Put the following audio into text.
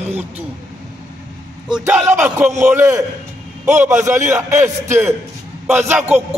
Mutu. Tala Bacongolais oyo bazali na Est, baza.